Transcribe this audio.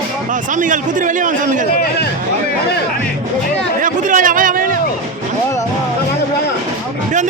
சாமிகள் குதிரை வெளியே வாங்க சாமிகள். ஐயா குதிரை வாயா வாயா வாயா. இப்படி வந்து.